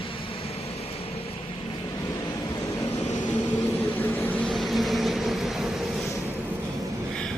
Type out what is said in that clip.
(no speech)